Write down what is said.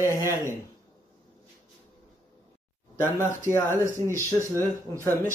Hering. Dann macht ihr alles in die Schüssel und vermischt.